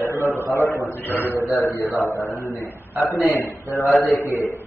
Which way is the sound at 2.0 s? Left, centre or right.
Left.